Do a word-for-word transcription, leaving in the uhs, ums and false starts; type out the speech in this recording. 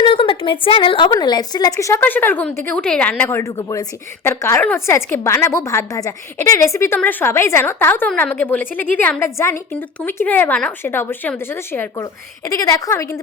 Welcome back to my channel Aparna Lifestyle. আজকে সকাল সকাল ঘুম থেকে উঠে রান্নাঘরে ঢুকে পড়েছি। তার কারণ হচ্ছে আজকে বানাবো ভাত ভাজা। এটা রেসিপি তোমরা সবাই জানো, তাও তোমরা আমাকে বলেছিলে দিদি আমরা জানি, কিন্তু তুমি কীভাবে বানাও সেটা অবশ্যই আমাদের সাথে শেয়ার করো। এদিকে দেখো আমি কিন্তু।